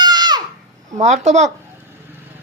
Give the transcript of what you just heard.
मारतो बघ.